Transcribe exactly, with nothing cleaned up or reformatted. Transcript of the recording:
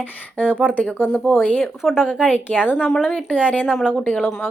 പുറത്തേക്കൊക്കെ ഒന്ന് പോയി ഫുഡൊക്കെ കഴിക്കുക. അത് നമ്മളെ വീട്ടുകാരെ നമ്മളെ കുട്ടികളും.